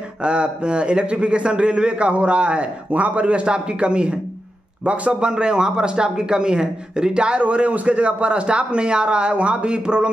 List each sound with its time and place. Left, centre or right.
0.2 s a man's voice: right
5.2 s a man's voice: right